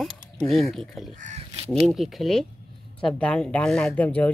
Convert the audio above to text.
नीम की खली, नीम की खली सब डालना एकदम जरूरी।